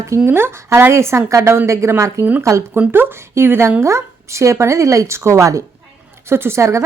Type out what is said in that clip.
మార్కింగ్ను అలాగే సంక డౌన్ దగ్గర మార్కింగ్ను కలుపుకుంటూ ఈ విధంగా షేప్ అనేది ఇలా ఇచ్చుకోవాలి. సో చూసారు కదా.